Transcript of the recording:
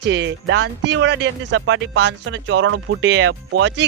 છે. દાંતીવાડા ડેમની સપાટી 594 ફૂટે પહોંચી.